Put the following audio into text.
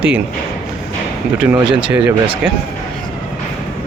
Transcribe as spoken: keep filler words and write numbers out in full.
তিন দুটি নৌযান ছেড়ে যাবে আজকে।